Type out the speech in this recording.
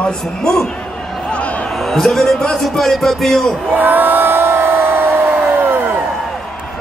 Ils sont mous. Vous avez les bases ou pas, les papillons?